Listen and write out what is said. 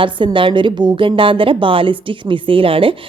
എന്താണ്? ഒരു ഭൂഖണ്ഡാന്തര ബാലിസ്റ്റിക് മിസൈലാണ്.